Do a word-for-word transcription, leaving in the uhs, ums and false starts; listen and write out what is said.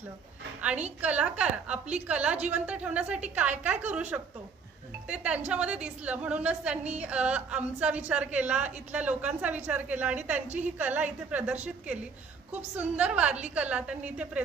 आणि कलाकार आपली कला जिवंत ठेवण्यासाठी काय काय करू शकतो ते त्यांच्यामध्ये दिसलं. म्हणूनच त्यांनी अ, आमचा विचार केला, इथल्या लोकांचा विचार केला आणि त्यांची ही कला इथे प्रदर्शित केली. खूप सुंदर वारली कला त्यांनी इथे.